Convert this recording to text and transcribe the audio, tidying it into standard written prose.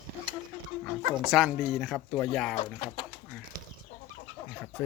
โครงสร้างดีนะครับ ตัวยาวนะครับ นะครับ